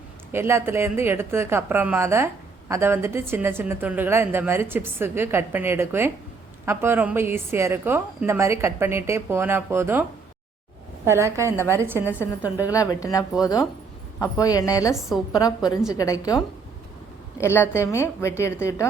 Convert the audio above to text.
எல்லாத்துலேருந்து எடுத்ததுக்கு அப்புறமா தான் அதை வந்துட்டு சின்ன சின்ன துண்டுகளாக இந்த மாதிரி சிப்ஸுக்கு கட் பண்ணி எடுக்குவேன். அப்போ ரொம்ப ஈஸியாக இருக்கும். இந்த மாதிரி கட் பண்ணிகிட்டே போனால் போதும். பலாக்காய் இந்த மாதிரி சின்ன சின்ன துண்டுகளாக வெட்டினா போதும். அப்போது எண்ணெயில் சூப்பராக பொரிஞ்சு கிடைக்கும். எல்லாத்தையுமே வெட்டி எடுத்துக்கிட்டோம்.